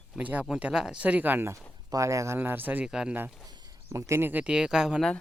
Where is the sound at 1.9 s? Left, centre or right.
Right.